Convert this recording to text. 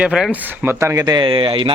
Friends, మొత్తానికైతే అయినా.